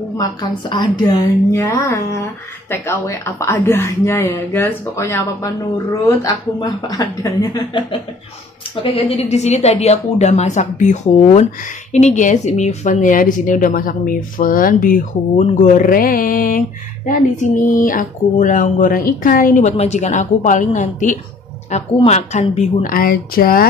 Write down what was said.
Makan seadanya, take away apa adanya ya guys. Pokoknya apa-apa nurut, aku mah apa adanya. Oke guys, jadi di sini tadi aku udah masak bihun. Ini guys, mifen ya. Di sini udah masak mifen, bihun goreng. Dan di sini aku mulai goreng ikan. Ini buat majikan aku, paling nanti aku makan bihun aja.